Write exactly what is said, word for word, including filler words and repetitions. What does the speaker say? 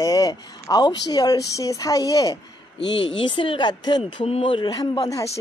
아홉 시, 열 시 사이에 이 이슬 같은 분무를 한번 하시면.